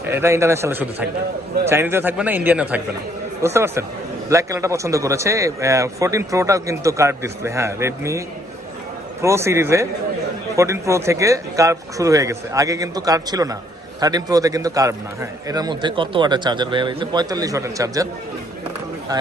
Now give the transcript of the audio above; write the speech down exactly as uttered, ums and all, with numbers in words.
এটা ইন্টারন্যাশনাল শুধু থাকবে, চাইনিজে থাকবে না, ইন্ডিয়ানেও থাকবে না, বুঝতে পারছেন? ব্ল্যাক কালারটা পছন্দ করেছে। ফোরটিন প্রোটাও কিন্তু কার্ভ ডিসপ্লে। হ্যাঁ, রেডমি প্রো সিরিজে ফোরটিন প্রো থেকে কার্ভ শুরু হয়ে গেছে। আগে কিন্তু কার্ভ ছিল না, থার্টিন প্রোতে কিন্তু কার্ভ না। হ্যাঁ, এটার মধ্যে কত ওয়াটের চার্জার ভাইয়া হয়েছে? পঁয়তাল্লিশ ওয়াটের চার্জার।